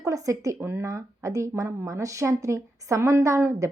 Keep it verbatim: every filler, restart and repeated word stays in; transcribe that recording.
శక్తి ఉన్నా అది మన మనశ్శాంతిని, సంబంధాలను దెబ్బ.